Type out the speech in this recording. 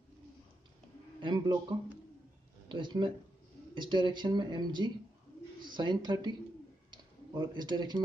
M block का, तो इसमें इस डायरेक्शन में mg sin 30 और इस डायरेक्शन में।